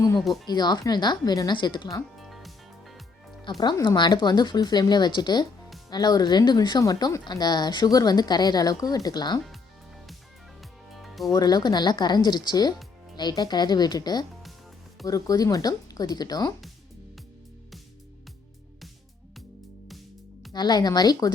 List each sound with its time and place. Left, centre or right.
0.2 s speech: centre
0.4 s a woman's voice: left
2.1 s music: centre
3.8 s a woman's voice: left
10.9 s music: centre
11.3 s a woman's voice: left
15.0 s speech: left
20.5 s a woman's voice: left